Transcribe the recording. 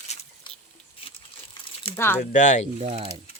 ডাল। ডাল। ডাল।